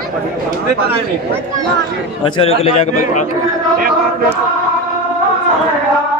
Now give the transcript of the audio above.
अच्छा, ले जाके बैठा।